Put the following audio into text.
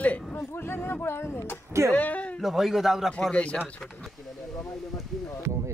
बुढीले दिँदैन, बुढाले पनि दिँदैन। के हो? ल भइगयो, दाउरा पर्दैन।